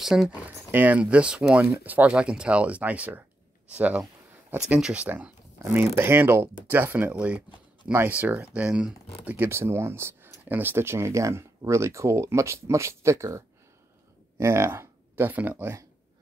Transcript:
And this one, as far as I can tell, is nicer. So that's interesting. I mean, the handle definitely nicer than the Gibson ones. And the stitching, again, really cool. Much, much thicker. Yeah, definitely.